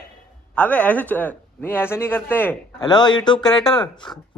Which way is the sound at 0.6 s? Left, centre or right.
Centre.